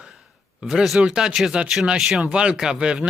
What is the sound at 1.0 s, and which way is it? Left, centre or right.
Speech, centre.